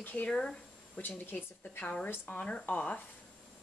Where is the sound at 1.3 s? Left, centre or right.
Left.